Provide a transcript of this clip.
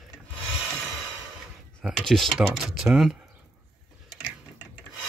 That just start to turn.